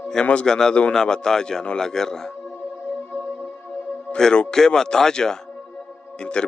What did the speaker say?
Hemos ganado una batalla, no la guerra. ¡Pero qué batalla!